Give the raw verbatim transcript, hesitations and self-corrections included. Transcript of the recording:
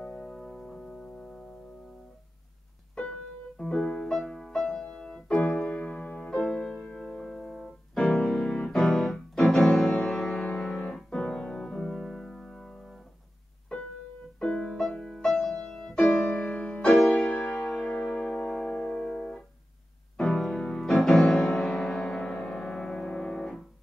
(no speech)